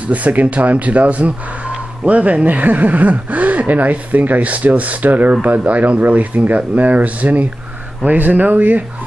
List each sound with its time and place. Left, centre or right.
0.0 s speech: right